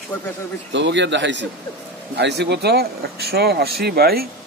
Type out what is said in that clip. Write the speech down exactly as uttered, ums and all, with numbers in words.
তবু গিয়ে দেখাইছি, আইসি কত একশো আশি বাই।